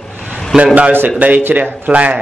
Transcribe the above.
និងដោយសេចក្តីជ្រះថ្លា។